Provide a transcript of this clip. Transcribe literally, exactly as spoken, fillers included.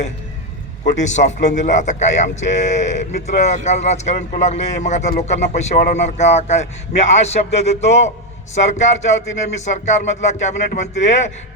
कोटी soft loan दिलं. आता काही आमचे मित्र काल राजकारण करू लागले, मग आता लोकांना पैसे वाढवणार का काय? मी आज शब्द देतो सरकारच्या वतीने, मी सरकारमधला कॅबिनेट मंत्री आहे.